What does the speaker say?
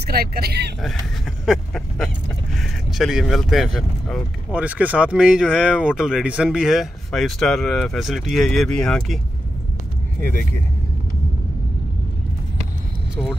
Subscribe करें। चलिए मिलते हैं फिर। ओके। और इसके साथ में ही जो है होटल रेडिसन भी है, 5 स्टार फैसिलिटी है ये भी यहाँ की। ये देखिए, तो।